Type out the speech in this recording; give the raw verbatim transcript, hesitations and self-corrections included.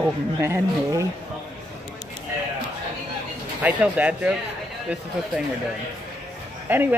Many. I tell dad jokes. This is the thing we're doing. Anyway.